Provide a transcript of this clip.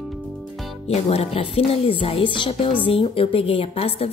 E agora, para finalizar esse chapeuzinho, eu peguei a pasta